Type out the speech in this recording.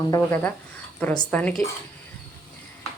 ఉండవు కదా ప్రస్తుతానికి.